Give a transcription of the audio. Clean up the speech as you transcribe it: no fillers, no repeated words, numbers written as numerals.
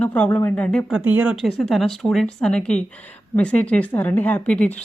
Problem ఏంటంటే ప్రతి year వచ్చేసి తన స్టూడెంట్స్ తనకి మెసేజ్ చేస్తారండి, హ్యాపీ టీచర్స్.